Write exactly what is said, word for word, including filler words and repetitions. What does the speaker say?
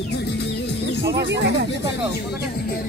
আবার পতাকার দিকে তাকাও, পতাকার দিকে।